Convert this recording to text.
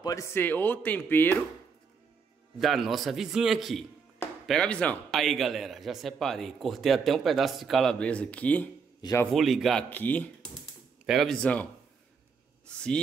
Pode ser o tempero da nossa vizinha aqui. Pega a visão. Aí, galera, já separei. Cortei até um pedaço de calabresa aqui. Já vou ligar aqui. Pega a visão. Se